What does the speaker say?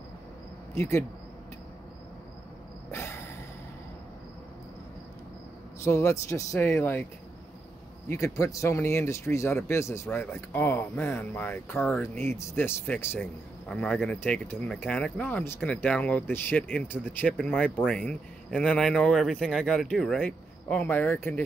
You could... So let's just say, like, you could put so many industries out of business, right? Like, oh man, my car needs this fixing. Am I going to take it to the mechanic? No, I'm just going to download this shit into the chip in my brain, and then I know everything I got to do, right? Oh, my air conditioning.